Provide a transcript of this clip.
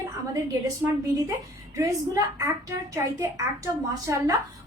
আমাদের gate smart বিডিতে। ড্রেসগুলো একটার চাইতে একটা মাশাআল্লাহ।